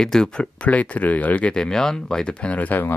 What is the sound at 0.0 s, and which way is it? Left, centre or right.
Speech, centre.